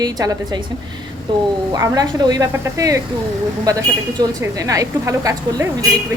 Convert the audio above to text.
চালাতে চাইছেন। তো আমরা আসলে ওই ব্যাপারটাতে একটু বুম্বাদার সাথে একটু চলছে যে না, একটু ভালো কাজ করলে উনি যদি একটু।